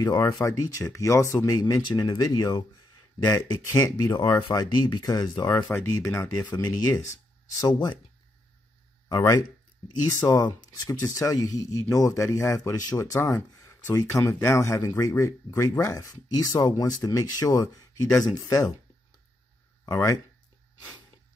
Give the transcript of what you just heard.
The RFID chip. He also made mention in the video that it can't be the RFID because the RFID been out there for many years. So what? All right. Esau, scriptures tell you he knoweth that he hath but a short time, so he cometh down having great, great wrath. Esau wants to make sure he doesn't fail. All right.